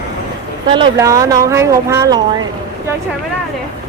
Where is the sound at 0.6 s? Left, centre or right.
Centre.